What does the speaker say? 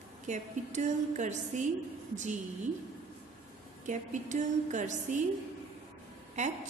Capital cursive G, capital cursive H.